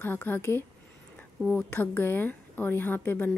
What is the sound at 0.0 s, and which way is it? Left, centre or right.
Speech, left.